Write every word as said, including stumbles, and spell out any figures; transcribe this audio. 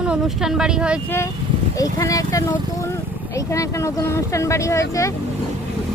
অনুষ্ঠান বাড়ি হয়েছে, এইখানে একটা নতুন, এইখানে একটা নতুন অনুষ্ঠান বাড়ি হয়েছে।